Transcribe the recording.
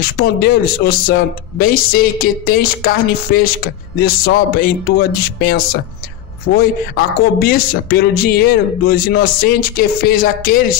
Respondeu-lhes o santo: bem sei que tens carne fresca de sobra em tua despensa. Foi a cobiça pelo dinheiro dos inocentes que fez aqueles